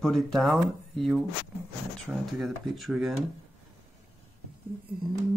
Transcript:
Put it down, you I try to get a picture again.